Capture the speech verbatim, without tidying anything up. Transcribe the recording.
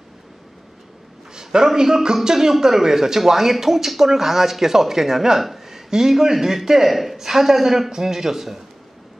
여러분, 이걸 극적인 효과를 위해서, 즉 왕의 통치권을 강화시키기 위해서 어떻게 했냐면 이걸 넣을 때 사자들을 굶주렸어요.